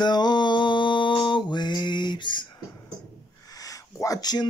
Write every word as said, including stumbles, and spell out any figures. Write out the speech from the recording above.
The waves, watching.